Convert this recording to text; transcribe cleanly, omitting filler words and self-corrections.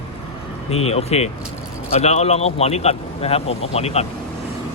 นี่โอเค เราลองเอาหัวนี้ก่อนนะครับผมเอาหัวนี้ก่อน